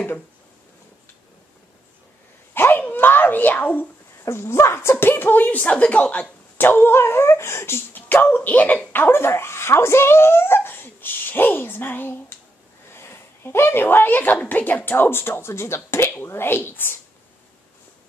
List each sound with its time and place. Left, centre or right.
2.5 s a sound: left
4.2 s speech: left
5.0 s speech: left
6.6 s speech: left
7.9 s speech: left
12.9 s speech: left